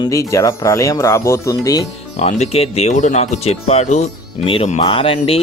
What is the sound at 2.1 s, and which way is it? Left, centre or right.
Speech, left.